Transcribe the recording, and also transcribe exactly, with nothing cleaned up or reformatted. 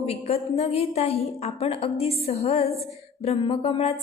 विकत न घेताही आपण अगदी सहज ब्रह्मकमळाचे.